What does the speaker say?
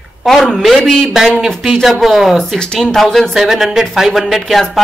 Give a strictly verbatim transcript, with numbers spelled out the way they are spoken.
और may be bank Nifty जब sixteen thousand seven hundred five hundred के आसपास।